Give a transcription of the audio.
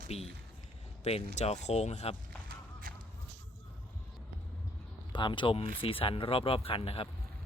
ปี เป็นจอโค้งนะครับ พามาชมสีสันรอบๆคันนะครับ